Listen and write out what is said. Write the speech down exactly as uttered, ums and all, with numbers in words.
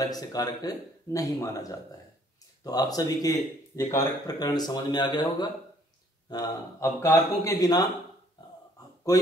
से कारक नहीं माना जाता है। तो आप सभी के ये कारक प्रकरण समझ में आ गया होगा। अब कारकों के बिना कोई।